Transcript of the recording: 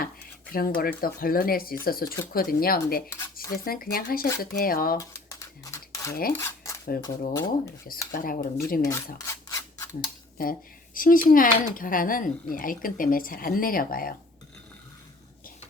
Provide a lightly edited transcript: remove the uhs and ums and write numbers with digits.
그런 거를 또 걸러낼 수 있어서 좋거든요. 근데 집에서는 그냥 하셔도 돼요. 자, 이렇게 골고루 이렇게 숟가락으로 밀으면서 그러니까 싱싱한 계란은 이 알끈 때문에 잘 안 내려가요. 이렇게.